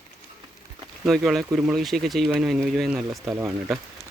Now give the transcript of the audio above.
നോക്കിക്കോളെ, കുരുമുളക് കൃഷിയൊക്കെ ചെയ്യുവാനും അനുയോജ്യമായ നല്ല സ്ഥലമാണ് കേട്ടോ.